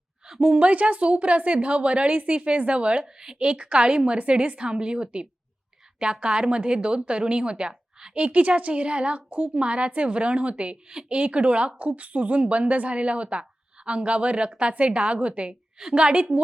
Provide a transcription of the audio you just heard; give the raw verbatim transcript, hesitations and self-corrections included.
मुंबईच्या सुप्रसिद्ध वरळी सीफेस जवळ एक काळी मर्सिडीज थांबली होती. त्या कारमध्ये दोन तरुणी होत्या. एकीच्या चेहऱ्याला खूप माराचे व्रण होते. एक डोळा खूप सुजून बंद झालेला होता. अंगावर रक्ताचे डाग होते. गाडीत.